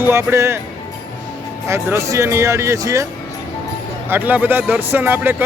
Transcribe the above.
આપણે આ દ્રશ્ય નિહાળીએ છીએ. આટલા બધા દર્શન આપણે.